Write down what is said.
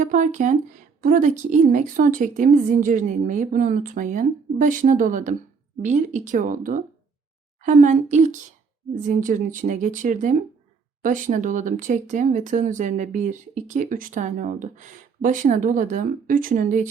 Yaparken buradaki ilmek son çektiğimiz zincirin ilmeği, bunu unutmayın. Başına doladım. 1 2 oldu. Hemen ilk zincirin içine geçirdim. Başına doladım, çektim ve tığın üzerinde 1 2 3 tane oldu. Başına doladım. Üçünün de